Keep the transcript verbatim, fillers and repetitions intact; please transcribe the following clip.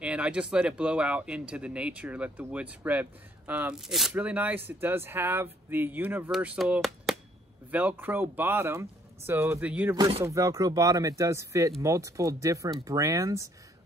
And I just let it blow out into the nature, let the wood spread. Um, it's really nice. It does have the universal Velcro bottom. So the universal Velcro bottom, it does fit multiple different brands.